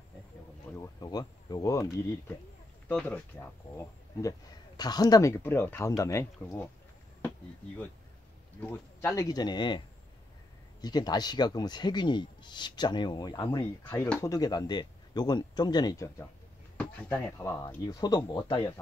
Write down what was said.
예, 요거 미리 이렇게 떠들어 이렇게 갖고 이제 다 한 다음에 이렇게 뿌리라고. 다 한 다음에. 그리고 요거 자르기 전에 이게 날씨가 그러면 세균이 쉽지 않아요. 아무리 가위를 소독해도 안 돼. 요건 좀 전에 있죠. 자, 간단해. 봐봐. 이거 소독 뭐 어디다 해서.